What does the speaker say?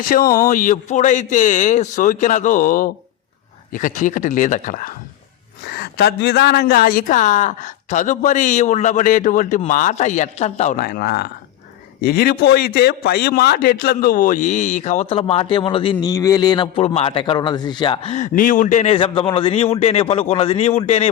ఎప్పుడైతే సోకినదో ఇక చీకటి లేదు అక్కడ. తద్విధానంగా ఇక తదుపరి ఉండబడేటువంటి మాట ఎట్లంటావు నాయన? ఎగిరిపోయితే పై మాట ఎట్లందు పోయి ఇక అవతల మాట ఏమున్నది? నీవే లేనప్పుడు మాట ఎక్కడ ఉన్నది శిష్య? నీ ఉంటేనే శబ్దం ఉన్నది, నీ ఉంటేనే పలుకున్నది, నీ ఉంటేనే.